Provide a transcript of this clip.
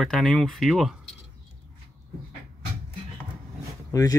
Cortar nenhum fio, ó. Luz de